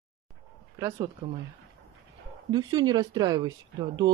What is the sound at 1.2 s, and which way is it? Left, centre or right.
Speech, right.